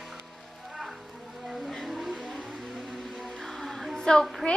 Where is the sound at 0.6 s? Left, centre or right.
Centre.